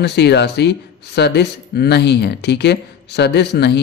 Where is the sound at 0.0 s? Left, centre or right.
Left.